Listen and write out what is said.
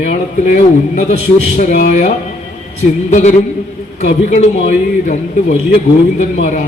മലയാളത്തിലെ ഉന്നത ശീർഷരായ ചിന്തകരും കവികളുമായി രണ്ട് വലിയ ഗോവിന്ദന്മാരാണ്.